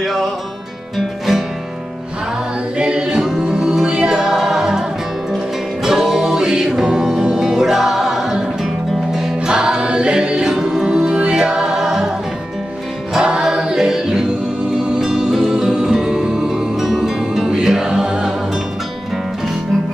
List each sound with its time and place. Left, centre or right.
0.0 s music: centre
2.8 s music: right
5.9 s music: centre
9.5 s music: right
13.4 s music: centre